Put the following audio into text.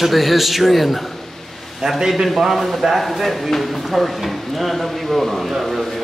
To the history and... Have they been bombing the back of it? We were encouraging. No, nobody wrote on it.